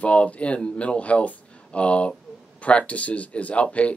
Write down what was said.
Involved in mental health practices is